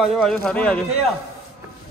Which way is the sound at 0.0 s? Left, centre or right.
Centre.